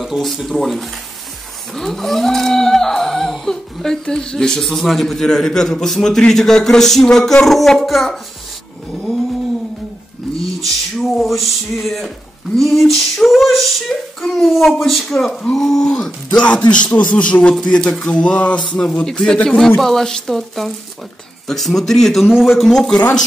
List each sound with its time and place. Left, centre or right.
0.2 s female singing: centre
1.7 s humming: centre
7.4 s female singing: centre
10.6 s female singing: centre
15.5 s humming: centre
16.3 s speech: left
18.6 s humming: centre
19.8 s female singing: centre
22.2 s speech: centre
22.6 s humming: centre